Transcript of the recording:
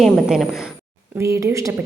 കഴിയുമ്പോഴത്തേനും. വീഡിയോ ഇഷ്ടപ്പെട്ട.